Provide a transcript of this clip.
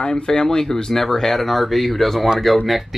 Family who's never had an RV, who doesn't want to go neck